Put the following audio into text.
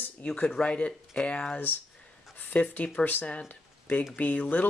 You could write it as 50% big B, little